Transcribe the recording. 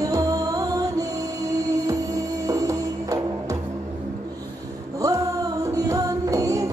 רוני, רוני, רוני.